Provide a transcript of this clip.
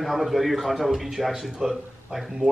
How much better your content would be to actually put like more.